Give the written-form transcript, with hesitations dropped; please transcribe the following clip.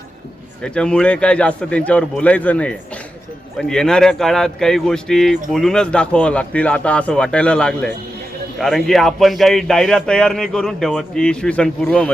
त्याच्यामुळे काय जास्त त्यांच्यावर बोलायचं नाही, पण येणाऱ्या काळात काही गोष्टी बोलूनच दाखवावं लागतील आता असं वाटायला लागलंय. कारण की आपण काही डायऱ्या तयार नाही करून ठेवत की इसवी सन पूर्व.